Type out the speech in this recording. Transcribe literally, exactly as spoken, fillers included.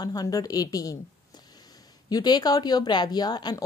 one hundred eighteen. You take out your Previa and